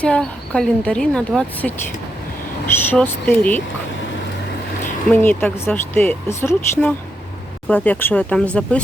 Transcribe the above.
Календарі на 26 рік. Мені так завжди зручно. Якщо я там записую.